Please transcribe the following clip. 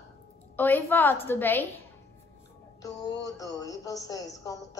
Oi, vó, tudo bem? Tudo. E vocês, como